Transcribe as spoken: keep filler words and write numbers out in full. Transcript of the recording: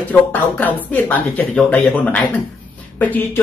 ជ្រកតោងក្រោមស្ពានបានជាចេះតែយកដីឲ្យហ៊ុនម៉ាណែតហ្នឹងប្រជាជន។